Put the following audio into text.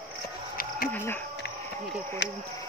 ଭଲ। ଏଇଟା ପଡ଼ିବ।